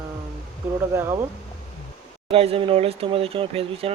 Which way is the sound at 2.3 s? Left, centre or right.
Centre.